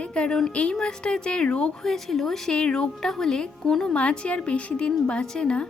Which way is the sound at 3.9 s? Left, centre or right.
Left.